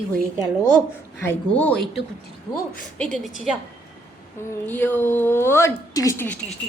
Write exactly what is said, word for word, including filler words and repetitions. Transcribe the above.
হয়ে গেল। হাই গো, এই তো করছি গো, এই তো দিচ্ছি, যাও। ইয়ো, টিকিস টিকিস টিকিস।